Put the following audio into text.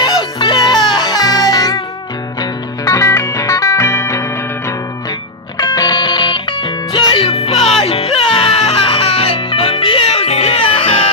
Do you find that amusing?